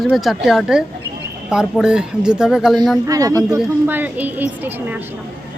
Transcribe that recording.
আসবে 4:08-এ, তারপরে যেতে হবে কালীনারায়ণপুর। ওখান থেকে প্রথমবার এই স্টেশনে আসলাম।